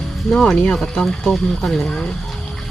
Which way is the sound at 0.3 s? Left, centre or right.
Centre.